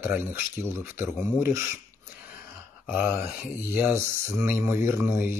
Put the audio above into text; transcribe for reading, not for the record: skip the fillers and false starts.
Театральних шкіл в Тиргу-Муреш. Я з неймовірною